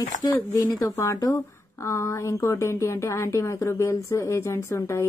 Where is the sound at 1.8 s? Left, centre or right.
Left.